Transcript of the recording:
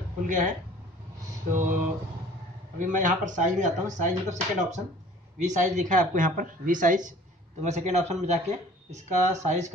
खुल गया है। तो अभी मैं यहाँ पर साइज में जाता हूँ। साइज मतलब second option we size लिखा है आपको यहाँ पर, we size. तो मैं सेकेंड ऑप्शन में जाके इसका साइज़।